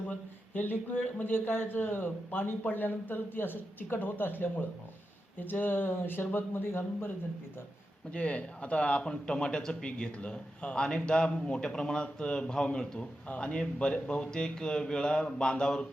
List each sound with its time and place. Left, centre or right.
0.1 s a man's voice: left
8.1 s a man's voice: left
12.0 s a man's voice: left
13.2 s a man's voice: left